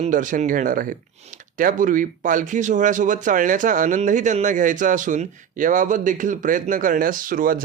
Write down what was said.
दर्शन घेणार आहेत. त्यापूर्वी पालखी सोहळ्यासोबत चालण्याचा आनंदही त्यांना घ्यायचा असून याबाबत देखील प्रयत्न करण्यास सुरुवात.